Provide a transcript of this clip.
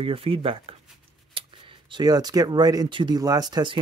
Your feedback. So yeah, let's get right into the last test.